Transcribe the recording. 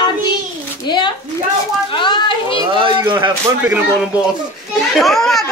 Yeah. Oh, you gonna have fun picking up all them balls. Oh my.